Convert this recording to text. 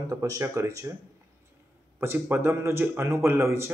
તપસ્યા કરી છે. પછી પદમનો જે અનુપલ્લવી છે.